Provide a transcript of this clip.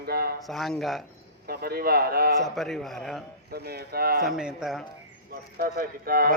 సాంగ సపరివార సపరివార సమేత సమేత వత్ససహిత.